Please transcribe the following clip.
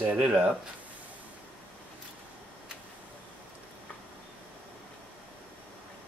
Set it up.